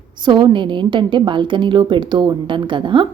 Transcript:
So నేనేంటంటే బాల్కనీలో పెడుతూ ఉంటాను కదా.